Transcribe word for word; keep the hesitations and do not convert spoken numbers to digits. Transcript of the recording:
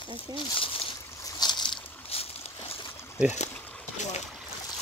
Okay. Yeah. What?